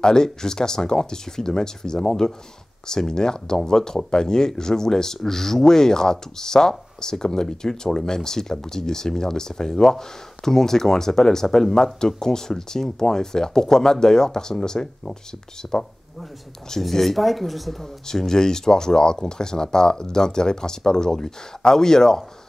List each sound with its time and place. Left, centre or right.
0.0 s speech: centre
16.9 s speech: centre
18.0 s speech: centre